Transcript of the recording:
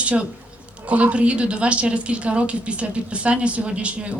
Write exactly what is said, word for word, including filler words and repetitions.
Що коли приїду до вас через кілька років після підписання сьогоднішньої.